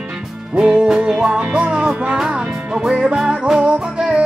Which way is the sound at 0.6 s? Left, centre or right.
Centre.